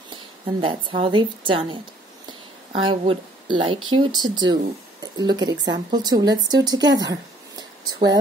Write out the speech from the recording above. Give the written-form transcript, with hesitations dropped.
And that's how they've done it. I would like you to look at example 2. Let's do it together. 12.